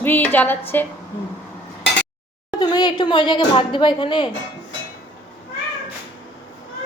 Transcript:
খুবই জ্বালাচ্ছে। তুমি একটু মজাকে ভাত দিবা এখানে।